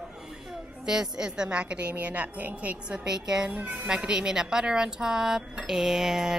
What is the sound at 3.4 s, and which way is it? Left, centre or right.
A woman's voice, right.